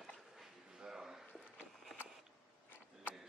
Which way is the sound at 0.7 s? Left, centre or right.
Centre.